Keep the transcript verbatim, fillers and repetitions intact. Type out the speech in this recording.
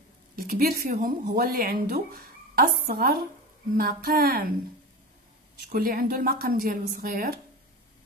الكبير فيهم هو اللي عنده أصغر مقام. شكون اللي عنده المقام ديالو صغير؟